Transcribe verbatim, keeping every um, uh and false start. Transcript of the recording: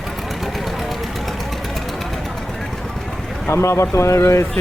আমরা বর্তমানে রয়েছি।